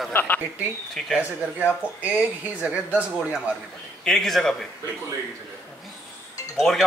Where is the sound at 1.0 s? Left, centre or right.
Centre.